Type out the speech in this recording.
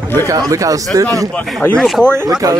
Look how stiff. Are you recording? Look how.